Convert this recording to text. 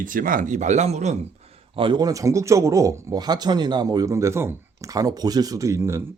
있지만 이 말나물은 요거는 전국적으로 뭐 하천이나 뭐 이런 데서 간혹 보실 수도 있는.